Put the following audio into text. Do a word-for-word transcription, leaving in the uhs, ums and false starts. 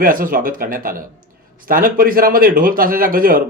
असं स्वागत करण्यात आलं. स्थानक परिसरामध्ये ढोल ताशाचा गजर.